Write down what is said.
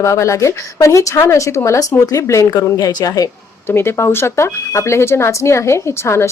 हलवावा लागेल, पण ही छान अशी तुम्हाला स्मूथली ब्लेंड करून घ्यायची आहे. तुम्ही ते पाहू शकता, आपले हे जे नाचणी आहे ही छान.